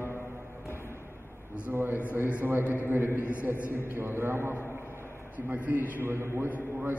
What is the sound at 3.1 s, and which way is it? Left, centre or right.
Speech, left.